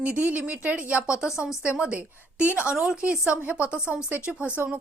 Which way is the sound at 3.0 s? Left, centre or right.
Right.